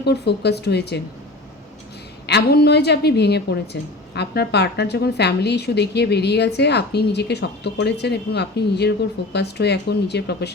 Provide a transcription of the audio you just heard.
উপর ফোকাসড হয়েছেন। এমন নয় যে আপনি ভেঙে পড়েছেন। আপনার পার্টনার যখন ফ্যামিলি ইস্যু দেখিয়ে বেরিয়ে গেছে, আপনি নিজেকে শক্ত করেছেন এবং আপনি নিজের উপর ফোকাসড হয়ে এখন নিজের প্রফেশন।